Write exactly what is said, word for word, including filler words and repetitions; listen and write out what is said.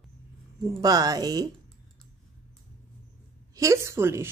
By his foolish.